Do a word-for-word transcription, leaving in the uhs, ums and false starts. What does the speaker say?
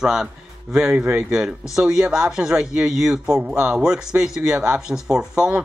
ROM. Very, very good. So you have options right here. You for uh, workspace, you have options for phone.